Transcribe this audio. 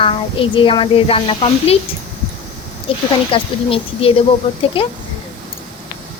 আর এই যে আমাদের রান্না কমপ্লিট। একটুখানি কাস্তুরি মেথি দিয়ে দেবো ওপর থেকে।